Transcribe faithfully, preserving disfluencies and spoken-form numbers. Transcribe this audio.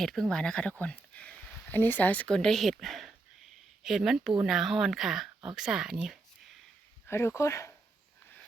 ห็ดผึ้งหวานนะคะทุกคน อันนี้สาวสกลได้เห็ด เห็ดมันปูนาฮอนค่ะ ออกสานี่ ค่ะทุกคน